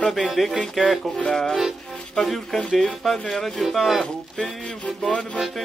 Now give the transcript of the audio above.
Pra vender quem quer comprar. Pavio, candeeiro, panela de barro, embora.